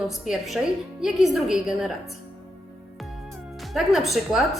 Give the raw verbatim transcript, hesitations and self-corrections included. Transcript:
Z pierwszej, jak i z drugiej generacji. Tak na przykład.